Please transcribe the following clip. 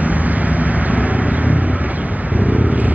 (no speech)